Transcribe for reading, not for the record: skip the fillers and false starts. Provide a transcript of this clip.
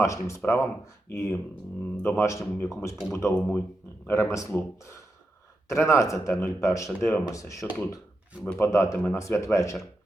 Справам і домашньому якомусь побутовому ремеслу. 13.01. Дивимося, що тут випадатиме на святвечір.